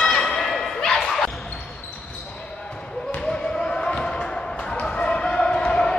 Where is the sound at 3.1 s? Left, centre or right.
Centre.